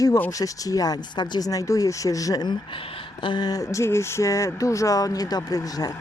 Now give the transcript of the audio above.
Siłą chrześcijaństwa, gdzie znajduje się Rzym, dzieje się dużo niedobrych rzeczy.